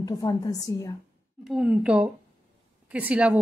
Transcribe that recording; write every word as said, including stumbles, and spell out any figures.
Fantasia, un punto che si lavora.